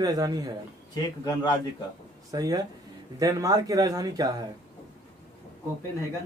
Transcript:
राजधानी है? चेक गणराज्य का। सही है। डेनमार्क की राजधानी क्या है? कोपेनहेगन।